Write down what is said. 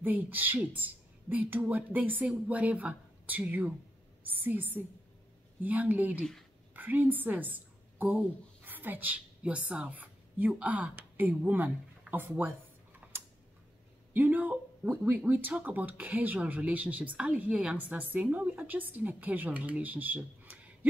They cheat. They do what they say, whatever to you. Sisi, young lady, princess, go fetch yourself. You are a woman of worth. You know, we talk about casual relationships. I'll hear youngsters saying, no, we are just in a casual relationship.